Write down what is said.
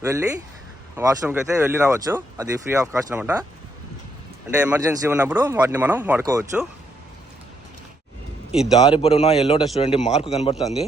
వెళ్ళి వాష్రూమ్కి అయితే వెళ్ళి రావచ్చు. అది free of cost అనమాట. అంటే ఎమర్జెన్సీ ఉన్నప్పుడు వాటిని మనం వాడుకోవచ్చు. ఈ దారి పొడవునా ఎల్లో రెస్టారెంట్ మార్కు కనబడుతుంది.